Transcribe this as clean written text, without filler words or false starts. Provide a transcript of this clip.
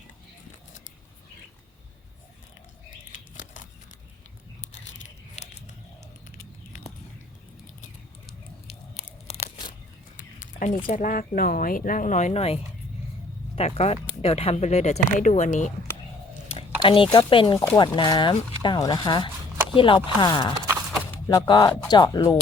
อันนี้จะรากน้อยรากน้อยหน่อย แต่ก็เดี๋ยวทำไปเลยเดี๋ยวจะให้ดูอันนี้ อันนี้ก็เป็นขวดน้ำเก่านะคะ ที่เราผ่า แล้วก็เจาะรู